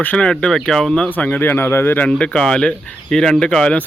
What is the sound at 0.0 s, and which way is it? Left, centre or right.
Speech, left.